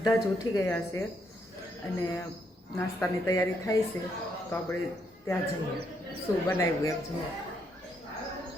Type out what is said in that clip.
બધા જ ઉઠી ગયા છે અને નાસ્તાની તૈયારી થાય છે, તો આપણે ત્યાં જઈએ. શું બનાવ્યું એમ જુઓ.